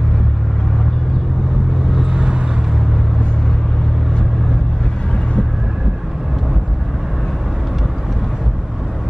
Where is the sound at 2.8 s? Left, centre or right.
Centre.